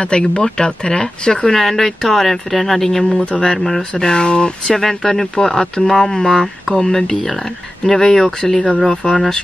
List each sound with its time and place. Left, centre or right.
0.0 s speech: centre
3.3 s speech: centre